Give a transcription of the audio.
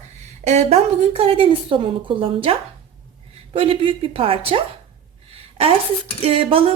Ben bugün Karadeniz somonu kullanacağım. Böyle büyük bir parça. Eğer siz balığı